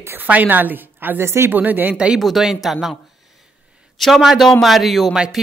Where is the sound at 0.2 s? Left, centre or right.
Right.